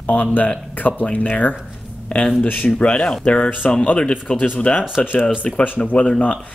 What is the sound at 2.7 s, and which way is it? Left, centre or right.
Speech, centre.